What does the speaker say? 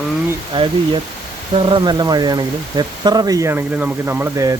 അതായത് എത്ര നല്ല മഴയാണെങ്കിലും എത്ര പെയ്യാണെങ്കിലും നമുക്ക് നമ്മളെ.